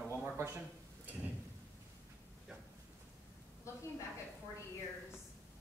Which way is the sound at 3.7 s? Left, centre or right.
Left.